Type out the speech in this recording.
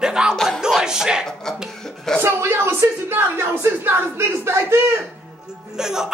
Nigga, I wasn't doing shit. So when y'all was 69, y'all was 69 niggas back then? Nigga,